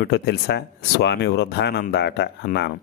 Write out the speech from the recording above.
ఏమిటో తెలుసా? స్వామి వృద్ధానంద ఆట అన్నాను.